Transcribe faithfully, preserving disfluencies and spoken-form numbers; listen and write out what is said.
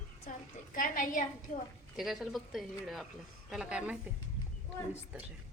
चालतंय, काय नाही, या ठेवा. ते कशाला बघतोय व्हिडिओ आपला, त्याला काय माहिती मिस्तर.